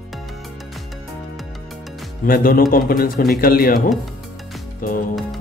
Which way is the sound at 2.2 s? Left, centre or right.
Left.